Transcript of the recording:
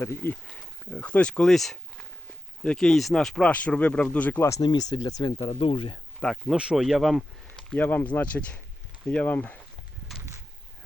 І хтось колись, якийсь наш пращур вибрав дуже класне місце для цвинтара. Дуже. Так, ну що, я вам, значить, я вам.